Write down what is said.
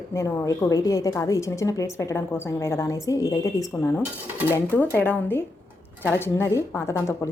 నేను ఎక్కువ వెయిట్ అయితే కాదు, ఈ చిన్న చిన్న ప్లేట్స్ పెట్టడానికి కోసం ఇవే కదా అనేసి ఇదైతే తీసుకున్నాను. లెంత్ తేడా ఉంది, చాలా చిన్నది పాత దాంతో.